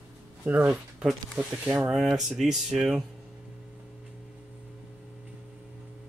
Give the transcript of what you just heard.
We're gonna put the camera right next to these two.